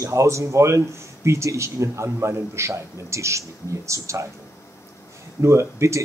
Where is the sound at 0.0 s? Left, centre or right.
Right.